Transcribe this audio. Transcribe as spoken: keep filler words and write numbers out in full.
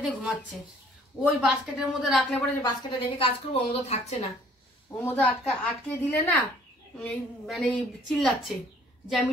ঘুমাচ্ছে। ওই বাস্কেটের মধ্যে রাখলে পরে যে বাস্কেটে রেখে কাজ করবো, ওর মধ্যে থাকছে না। ওর মধ্যে আটকা আটকে দিলে না মানে চিল্লাচ্ছে যে আমি।